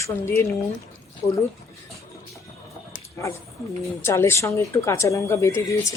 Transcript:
দিয়ে নুন, হলুদ আর চালের সঙ্গে একটু কাঁচা লঙ্কা বেটে দিয়েছি।